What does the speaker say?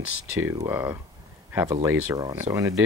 To have a laser on it. So in addition